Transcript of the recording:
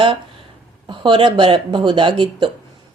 ಹೊರಬರಬಹುದಾಗಿತ್ತು.